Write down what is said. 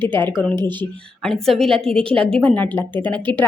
तयार करून घ्यायची आणि चवीला ती देखील अगदी भन्नाट लागते. तर नक्की ट्राय.